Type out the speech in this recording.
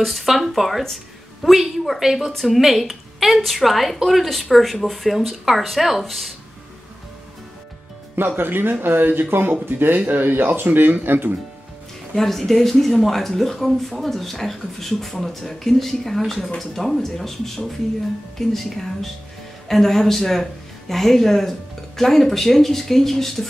Most fun part, we were able to make and try autodispersible films ourselves. Nou Caroline, je kwam op het idee, je at zo'n ding en toen? Ja, het idee is niet helemaal uit de lucht komen vallen. Dat was eigenlijk een verzoek van het kinderziekenhuis in Rotterdam, het Erasmus Sophie kinderziekenhuis. En daar hebben ze hele kleine patiëntjes, kindjes, te